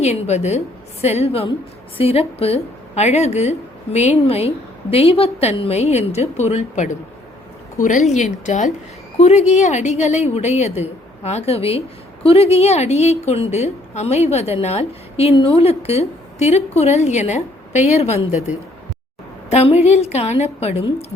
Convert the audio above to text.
என்பது செல்வம், சிறப்பு, அழகு, மேன்மை, தெய்வத்தன்மை என்று பொருள்படும். குறள் என்றால் குறுகிய அடிகளை உடையது. ஆகவே குறுகிய அடியைக் கொண்டு அமைவதனால் இந்நூலுக்கு திருக்குறள் என பெயர் வந்தது. தமிழில் காணப்படும்.